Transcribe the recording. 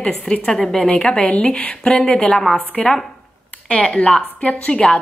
Strizzate bene i capelli, prendete la maschera e la spiaccicate.